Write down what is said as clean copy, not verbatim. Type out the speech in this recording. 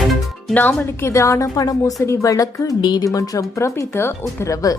நாமலுக்கு எதிரான பண மோசடி வழக்கு நீதிமன்றம் பிறப்பித்த உத்தரவு.